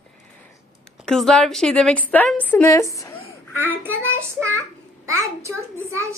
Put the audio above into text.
Kızlar, bir şey demek ister misiniz? Arkadaşlar, ben çok güzel.